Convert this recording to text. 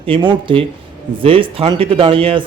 এই মুহূর্তে যে স্থানটিতে দাঁড়িয়ে আছি।